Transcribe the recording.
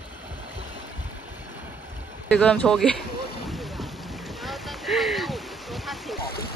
지금 저기.